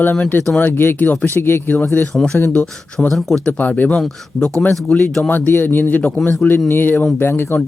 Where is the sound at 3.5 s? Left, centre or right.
Left.